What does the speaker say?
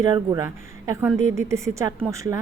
জিরার গুঁড়া। এখন দিয়ে দিতেছি চাট মশলা।